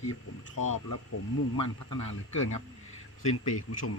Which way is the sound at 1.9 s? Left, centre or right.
Left.